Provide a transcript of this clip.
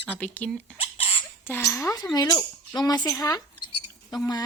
เอาไปกิน จ๋าทำไมลูก ลงมาสิคะ ลงมา